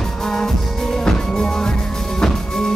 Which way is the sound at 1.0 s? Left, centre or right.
Centre.